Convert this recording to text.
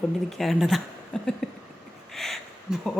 കൊണ്ടിരിക്കേണ്ടതാണ്.